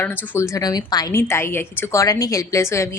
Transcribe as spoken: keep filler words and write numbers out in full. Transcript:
কারণ হচ্ছে ফুলঝাড়ু আমি পাইনি, তাই আর কিছু করার নেই, হেল্পলেস হয়ে আমি।